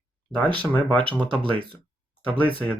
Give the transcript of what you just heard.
Далі ми бачимо таблицю. Таблиця є.